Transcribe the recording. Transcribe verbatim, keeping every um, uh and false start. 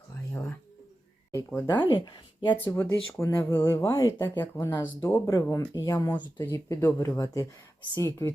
Хаяла. Далі я цю водичку не виливаю, так як вона з добривом, і я можу тоді підобрювати всі квітки.